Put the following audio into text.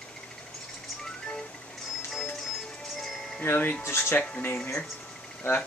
Here, let me just check the name here.